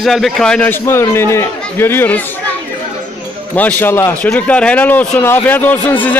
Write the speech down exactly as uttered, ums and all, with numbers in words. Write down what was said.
Güzel bir kaynaşma örneğini görüyoruz. Maşallah. Çocuklar helal olsun, afiyet olsun size.